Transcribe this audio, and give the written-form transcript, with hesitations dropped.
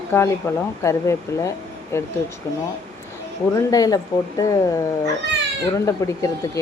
தக்காளி பழம், கருவேப்பிலை எடுத்து வச்சுக்கணும். உருண்டையில் போட்டு உருண்டை பிடிக்கிறதுக்கு.